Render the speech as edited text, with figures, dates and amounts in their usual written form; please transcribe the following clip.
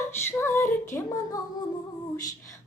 Kaşları keman olmuş.